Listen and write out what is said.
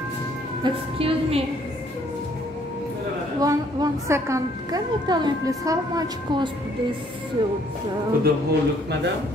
Excuse me. One second. Can you tell me, please, how much cost this suit? For the whole look, madam?